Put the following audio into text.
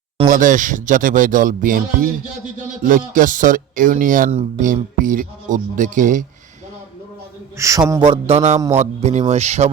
বাংলাদেশ জাতীয়তাবাদী দল BNP লক্ষ্যেশ্বর union বিএনপির উদ্যোগে সম্বর্ধনা মত বিনিময় সভা।